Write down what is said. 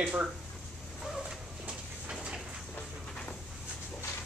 Paper.